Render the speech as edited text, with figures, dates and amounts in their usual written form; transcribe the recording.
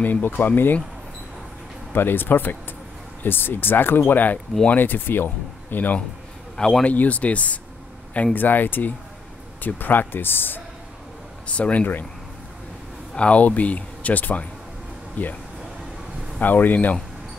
Book club meeting, but it's perfect. It's exactly what I wanted to feel, you know. I want to use this anxiety to practice surrendering. I'll be just fine. Yeah, I already know.